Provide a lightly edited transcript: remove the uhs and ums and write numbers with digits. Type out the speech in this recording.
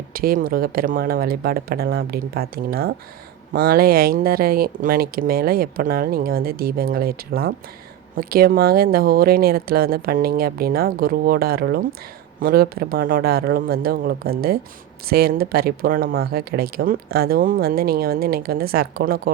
ஏற்றி முருகப்பெருமானை வழிபாடு பண்ணலாம் அப்படின்னு பார்த்தீங்கன்னா, மாலை 5:30 மணிக்கு மேலே எப்போனாலும் நீங்கள் வந்து தீபங்கள் ஏற்றலாம். முக்கியமாக இந்த ஹோரை நேரத்தில் வந்து பண்ணிங்க அப்படின்னா குருவோட அருளும் முருகப்பெருமானோட அருளும் வந்து உங்களுக்கு வந்து சேர்ந்து பரிபூரணமாக கிடைக்கும். அதுவும் வந்து நீங்கள் வந்து இன்றைக்கி வந்து சற்கோண.